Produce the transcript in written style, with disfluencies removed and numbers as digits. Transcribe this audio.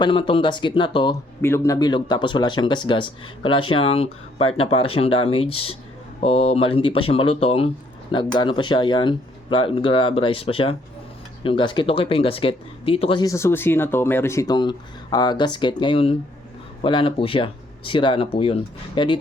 Pa naman tong gasket na to, bilog na bilog, tapos wala siyang gasgas, wala siyang part na para siyang damage o hindi pa siya malutong, nag-ano pa siya yan, nag-rubberize pa siya. Yung gasket, okay pa yung gasket. Dito kasi sa susi na to, meron sitong gasket. Ngayon, wala na po siya. Sira na po yun. Kaya dito